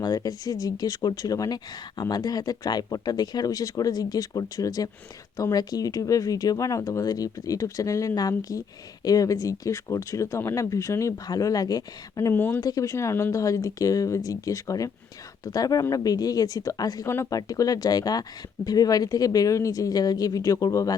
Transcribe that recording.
আমাদের কাছে এসে জিজ্ঞেস করছিল, মানে আমাদের হাতে ট্রাইপডটা দেখে আরও বিশেষ করে জিজ্ঞেস করছিল যে তোমরা কি ইউটিউবে ভিডিও বানাও, তোমাদের ইউটিউব চ্যানেলের নাম কি, এভাবে জিজ্ঞেস করছিল। তো আমার না ভীষণই ভালো লাগে, মানে মন থেকে ভীষণ আনন্দ হয় যদি কেউ এভাবে জিজ্ঞেস করে। তো তারপর আমরা বেরিয়ে গেছি। তো আজকে কোনো পার্টিকুলার জায়গা ভেবে বাড়ি থেকে বেরোইনি যে এই জায়গায় গিয়ে ভিডিও করবো বা।